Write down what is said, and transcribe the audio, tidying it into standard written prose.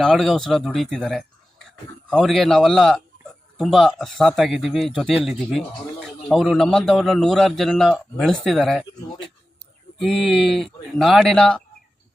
ನಾಡಿಗೋಸ್ಕರ ದುಡೀತಿದ್ದಾರೆ. ಅವರಿಗೆ ನಾವೆಲ್ಲ ತುಂಬ ಸಾಥಾಗಿದ್ದೀವಿ, ಜೊತೆಯಲ್ಲಿದ್ದೀವಿ. ಅವರು ನಮ್ಮಂಥವ್ರನ್ನ ನೂರಾರು ಜನನ ಬೆಳೆಸ್ತಿದ್ದಾರೆ. ಈ ನಾಡಿನ.